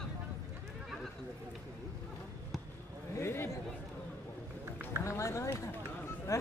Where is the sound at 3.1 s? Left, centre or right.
Left.